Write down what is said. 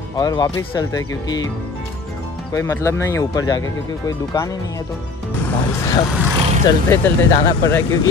और वापस चलते हैं क्योंकि कोई मतलब नहीं है ऊपर जाके, क्योंकि कोई दुकान ही नहीं है। तो भाई साहब चलते चलते जाना पड़ रहा है क्योंकि।